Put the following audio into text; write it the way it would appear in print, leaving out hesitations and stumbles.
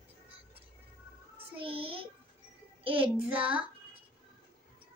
3 8 za.